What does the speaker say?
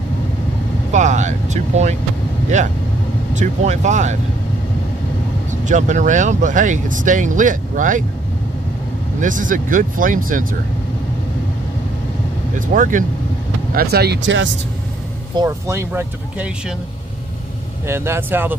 5, 2.5. It's jumping around, but hey, it's staying lit, right? And this is a good flame sensor. It's working. That's how you test for flame rectification, and that's how the